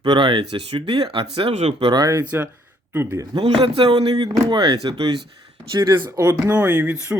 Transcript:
Впирається сюди, а це вже впирається туди. Ну, вже це не відбувається. Тобто через одної відсутності.